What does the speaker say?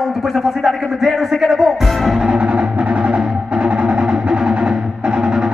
Depois da falsidade que me deram, sei que era bom.